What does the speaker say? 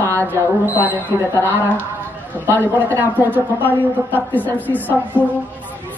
Saja umpan yang tidak terarah. Kembali bola tengah pojok kembali untuk Taktis FC Sampuru.